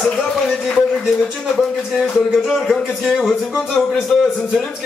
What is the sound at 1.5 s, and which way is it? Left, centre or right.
A man's voice, centre.